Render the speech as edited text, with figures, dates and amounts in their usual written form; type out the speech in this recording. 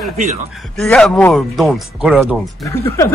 P なの？いや、もうドンです。これはドンです。